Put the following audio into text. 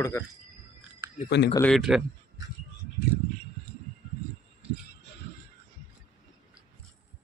छोड़कर। देखो निकल गई ट्रेन।